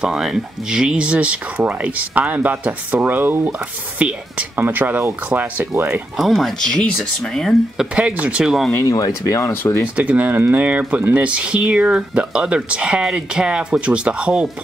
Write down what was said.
Fun. Jesus Christ. I am about to throw a fit. I'm gonna try the old classic way. Oh my Jesus, man. The pegs are too long anyway, to be honest with you. Sticking that in there, putting this here. The other tatted calf, which was the whole